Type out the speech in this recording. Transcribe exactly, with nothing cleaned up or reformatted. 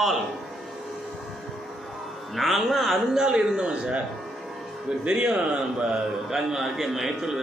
நான்லாம் அருங்கால இருந்தவன் சார். இவர் தெரியும், நம்ம காஞ்சிமரம் இருக்கே மயத்தூர்.